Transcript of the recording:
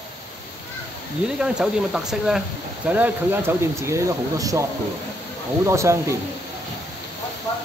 而呢間酒店嘅特色咧，就係咧佢間酒店自己都好多 shop 嘅喎，好多商店。